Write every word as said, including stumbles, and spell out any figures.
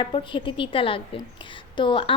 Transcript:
তারপর খেতে তিতা লাগবে। তো।